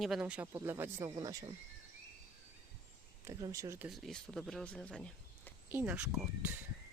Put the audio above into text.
Nie będę musiała podlewać znowu nasion. Także myślę, że jest to dobre rozwiązanie. I nasz kot.